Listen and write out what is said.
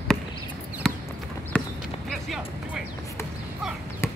Yes, yeah, 2-8.